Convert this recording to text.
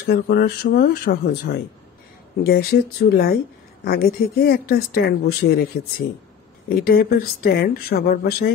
করার সময়ও সহজ হয়। গ্যাসের চুলায় আগে থেকে একটা স্ট্যান্ড বসিয়ে রেখেছি। এই টাইপের স্ট্যান্ড সবার বাসায়।